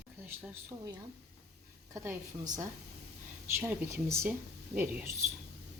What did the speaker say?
Arkadaşlar, soğuyan kadayıfımıza şerbetimizi veriyoruz.